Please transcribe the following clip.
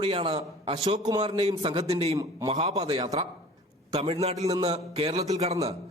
ാണ് അശോക് കുമാറിന്റെയും സംഘത്തിന്റെയും മഹാപാദയാത്ര. തമിഴ്നാട്ടിൽ നിന്ന് കേരളത്തിൽ കടന്ന്.